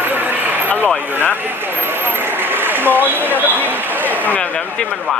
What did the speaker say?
อร่อยอยู่นะ มอนี่นะทับทิม เนี่ยแต่น้ำจิ้มมันหวาน